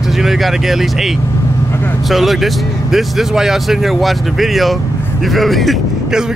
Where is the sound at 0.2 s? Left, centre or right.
Centre.